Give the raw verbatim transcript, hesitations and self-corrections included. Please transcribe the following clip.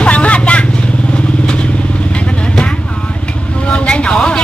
Phần hết á. Này có nửa trái thôi. Trái nhỏ.